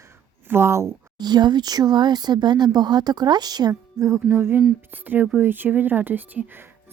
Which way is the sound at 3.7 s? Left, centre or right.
Right.